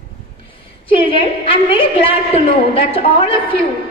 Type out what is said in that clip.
Children, I am very glad to know that all of you